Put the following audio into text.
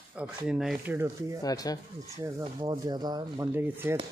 Oxygenated होती है। अच्छा। इससे बहुत ज़्यादा बंदे की सेहत।